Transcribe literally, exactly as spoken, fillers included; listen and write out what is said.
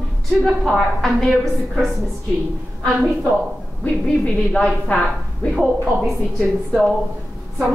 To the park, and there was the Christmas tree. And we thought, we, we really liked that. We hope obviously to install some.